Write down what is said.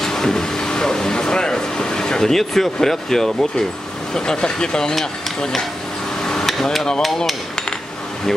Что, не настраиваться? Да нет, все в порядке, я работаю. Что-то какие-то у меня сегодня, наверное, волнуют. Не.